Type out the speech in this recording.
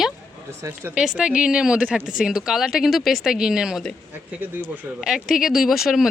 পেস্তা গ্রিনের মধ্যে থাকতেছে, কিন্তু কালারটা কিন্তু পেস্তা গ্রিনের মধ্যে। 1 থেকে 2 বছরের। 1 থেকে 2 বছরের মধ্যে।